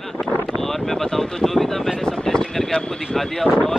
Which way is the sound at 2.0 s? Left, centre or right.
Left.